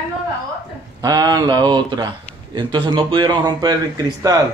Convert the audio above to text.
No, la otra. Ah, la otra. Entonces no pudieron romper el cristal.